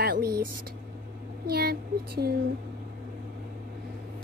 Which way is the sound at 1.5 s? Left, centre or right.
Right.